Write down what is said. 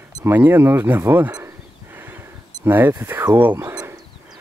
Мне нужно вон на этот холм.